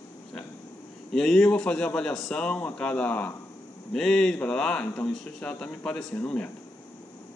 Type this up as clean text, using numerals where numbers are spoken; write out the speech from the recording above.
Certo? E aí eu vou fazer a avaliação a cada mês, blá, blá, blá, então isso já está me parecendo um método.